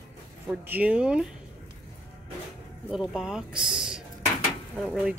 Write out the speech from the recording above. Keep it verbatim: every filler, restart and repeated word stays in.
For June, little box. I don't really